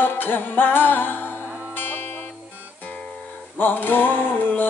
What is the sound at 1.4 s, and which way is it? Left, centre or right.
Music, right.